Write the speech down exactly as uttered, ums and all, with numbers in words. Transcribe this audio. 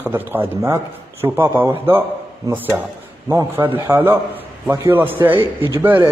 تقدر تقعد معاك soupape وحده نص ساعة. Donc في هذه الحالة la culasse تاعي إجباري.